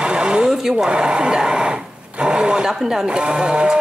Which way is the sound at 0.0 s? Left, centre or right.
Centre.